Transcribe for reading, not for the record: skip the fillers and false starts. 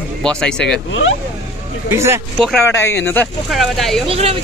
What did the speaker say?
बस आइसक्यो। पोखराबाट आयो होइन त? पोखराबाट आयो।